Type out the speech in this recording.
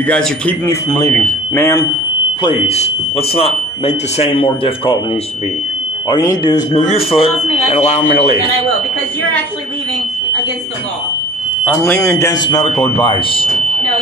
You guys are keeping me from leaving. Ma'am, please, let's not make this any more difficult than it needs to be. All you need to do is move your foot and allow me to leave. And I will, because you're actually leaving against the law. I'm leaving against medical advice. No,